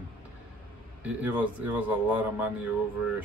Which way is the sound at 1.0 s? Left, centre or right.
Centre.